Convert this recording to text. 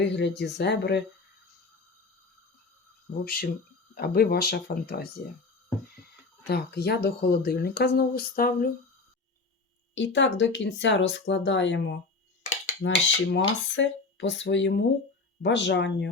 Вигляді зебри. В общем, аби ваша фантазія. Так, я до холодильника знову ставлю. І так до кінця розкладаємо наші маси по своєму бажанню.